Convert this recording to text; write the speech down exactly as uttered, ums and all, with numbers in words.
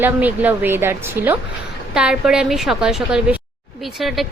মেঘলা weather ছিল। তারপরে আমি সকাল সকাল বেশ বিছানাটা।